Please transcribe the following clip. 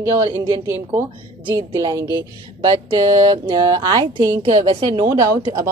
और Indian team को जीत दिलाएंगे। But I think वैसे नो डाउट।